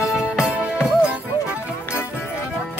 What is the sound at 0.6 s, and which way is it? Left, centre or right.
Music, centre.